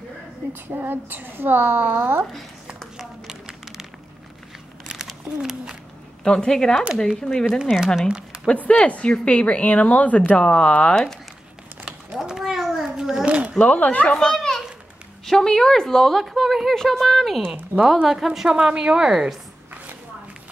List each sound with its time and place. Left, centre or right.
0.5 s a woman's voice: right
3.0 s a sound: centre
4.8 s a sound: centre
6.2 s speech: centre
7.4 s a woman's voice: centre
8.1 s a sound: centre
8.5 s speech: centre
12.3 s a sound: centre
13.6 s speech: left
14.1 s children playing: centre
15.2 s a woman's voice: centre
17.7 s speech: right
18.0 s a woman's voice: centre